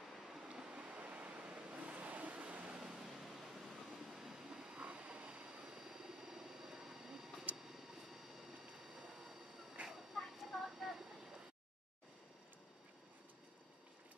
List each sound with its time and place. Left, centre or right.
0.1 s vehicle: centre
0.5 s vehicle: right
3.0 s waves: centre
4.1 s vehicle: centre; by 5.6 s right
5.6 s vehicle: centre
8.1 s train: centre
9.8 s a sound: centre